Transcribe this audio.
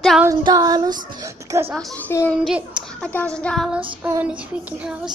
$1,000 because I spent $1,000 on this freaking house.